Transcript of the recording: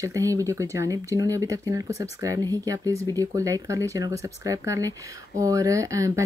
चलते हैं वीडियो को जानिब। जिन्होंने अभी तक चैनल को सब्सक्राइब नहीं किया, प्लीज़ वीडियो को लाइक कर लें, चैनल को सब्सक्राइब कर लें और।